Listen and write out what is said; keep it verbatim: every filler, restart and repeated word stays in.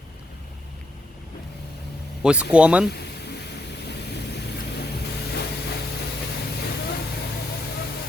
Ось комен.